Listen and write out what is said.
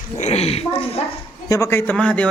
हे बघा, इथं महादेव.